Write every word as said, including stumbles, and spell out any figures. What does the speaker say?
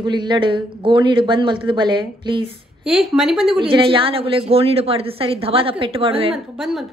ಇಲ್ಲಡು ಗೋಣಿಡು ಬಂದ್ ಮಲ್ತದ ಬಲೆ ಪ್ಲೀಸ್. ಏ ಮನಿ ಬಂದು. ಇಜಿನ ಯಾನಗುಲೆ ಗೋಣಿಡು ಪಾಡ್ದು ಸರಿ ದಬಾ ದಪ್ಪೆಟ್ಟು ಪಾಡುವೆ. ಬಂದ್ ಮಲ್ಪ.